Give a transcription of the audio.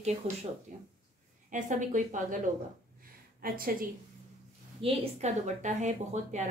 के खुश होती हूँ, ऐसा भी कोई पागल होगा। अच्छा जी, ये इसका दुपट्टा है, बहुत प्यारा।